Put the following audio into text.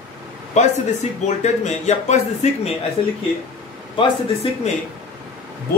पश्च दिशिक voltage में या पश्च दिशिक में, ऐसे लिखिए, पश्च दिशिक में।